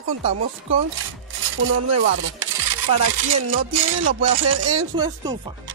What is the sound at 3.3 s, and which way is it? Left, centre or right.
Speech, right.